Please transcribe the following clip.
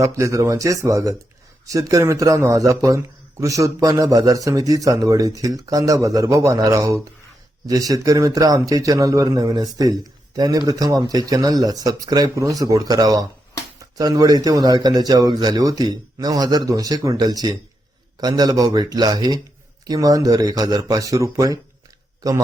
आपले सर्वांचे स्वागत. शेतकरी मित्रांनो, आज आपण कृषी उत्पन्न बाजार समिती चांदवड येथील कांदा बाजारभाव पाहणार आहोत. जे शेतकरी मित्र आमच्या चॅनलवर नवीन असतील, त्यांनी प्रथम आमच्या चॅनलला सबस्क्राईब करून सपोर्ट करावा. चांदवड येथे उन्हाळी कांद्याची आवक झाली होती 9200 क्विंटलची. कांद्याला भाव भेटला आहे किमान दर 1500 रुपये. कमाल.